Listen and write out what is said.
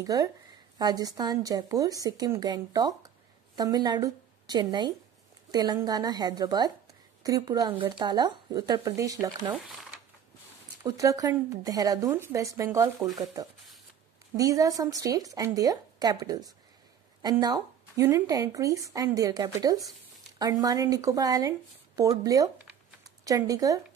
Rajasthan Jaipur, Sikkim Gangtok, Tamil Nadu Chennai, Telangana Hyderabad, Tripura Agartala, Uttar Pradesh Lucknow, Uttarakhand Dehradun, West Bengal Kolkata. These are some states and their capitals. And now Union territories and their capitals. Andaman and Nicobar Island, Port Blair, Chandigarh,